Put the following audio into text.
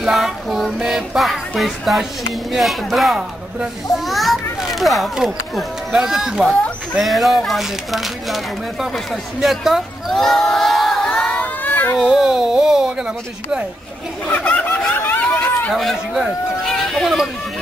Come fa questa scimmietta? Brava, bravissima. Bravo, oh, bravo tutti quanti. Però quando è tranquilla come fa questa scimmietta? Oh, oh, oh, che è la motocicletta. La motocicletta. Ma quella motocicletta?